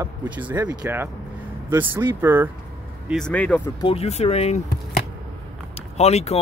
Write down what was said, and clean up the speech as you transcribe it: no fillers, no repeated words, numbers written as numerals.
Which is a heavy cap. The sleeper is made of a polyurethane honeycomb.